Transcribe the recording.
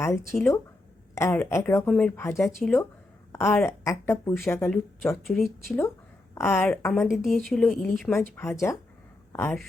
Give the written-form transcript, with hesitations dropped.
ডাল ছিল, আর এক রকমের ভাজা ছিল, আর একটা পুঁইশাক আলুর চচ্চড়ি ছিল, আর আমাদের দিয়েছিল ইলিশ মাছ ভাজা আর।